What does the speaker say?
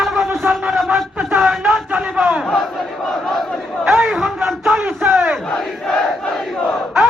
মুছলমানৰ অত্যাচাৰ নচলিব। এই সংগ্ৰাম চলিছে।